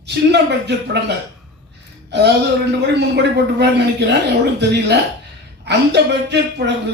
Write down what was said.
சின்ன பட்ஜெட் படங்கள், அதாவது ஒரு 2 கோடி 3 கோடி போட்டுருப்பாருன்னு நினைக்கிறேன், எவ்வளோன்னு தெரியல. அந்த பட்ஜெட் படங்கள்.